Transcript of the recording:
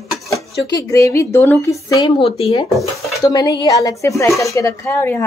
क्योंकि ग्रेवी दोनों की सेम होती है तो मैंने ये अलग से फ्राई करके रखा है और यहाँ।